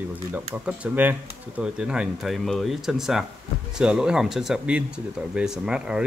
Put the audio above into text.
Và di động cao cấp.vn. Chúng tôi tiến hành thay mới chân sạc, sửa lỗi hỏng chân sạc pin trên điện thoại Vsmart.